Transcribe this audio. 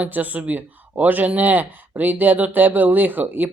Собі. Отже, не прийде до тебе лихо і.